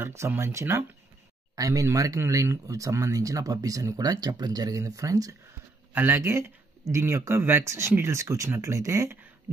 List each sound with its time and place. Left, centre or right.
0.0 s speech: right
1.5 s speech: right
4.0 s speech: right
5.9 s speech: right